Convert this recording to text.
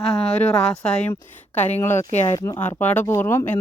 ഒരു റാസായും കാര്യങ്ങളൊക്കെ ആയിരുന്നു. ആർഭാടപൂർവ്വം.